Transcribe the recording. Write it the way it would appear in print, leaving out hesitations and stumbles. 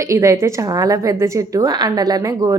ఇదైతే చాలా పెద్ద చెట్టు. అండ్ అలానే.